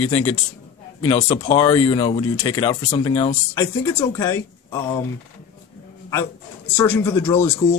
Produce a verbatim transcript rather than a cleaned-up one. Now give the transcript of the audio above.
You think it's, you know, subpar? You know, would you take it out for something else? I think it's okay. Um, I searching for the drill is cool.